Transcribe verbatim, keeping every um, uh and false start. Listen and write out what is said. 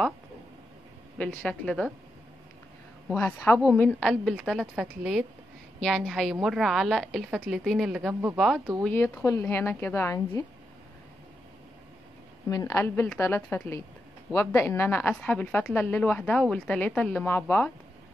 بالشكل ده، وهسحبه من قلب الثلاث فتلات، يعني هيمر على الفتلتين اللي جنب بعض ويدخل هنا كده عندي من قلب الثلاث فتلات، وابدأ ان أنا اسحب الفتلة اللي لوحدها والتلاتة اللي مع بعض.